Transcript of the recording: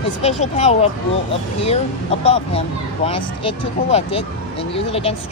A special power-up will appear above him. Blast it to collect it, then use it against